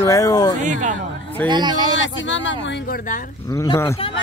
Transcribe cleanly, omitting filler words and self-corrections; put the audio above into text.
Luego. Sí, cama. Sí. No, así más vamos a engordar. No.